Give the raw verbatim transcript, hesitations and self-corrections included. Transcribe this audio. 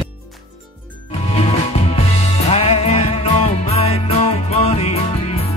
I had no mind, no money.